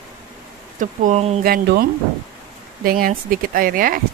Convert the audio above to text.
Tepung gandum dengan sedikit air ya.